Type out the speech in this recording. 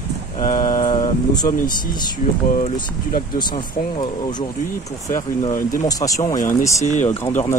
Nous sommes ici sur le site du lac de Saint-Front aujourd'hui pour faire une démonstration et un essai grandeur nature.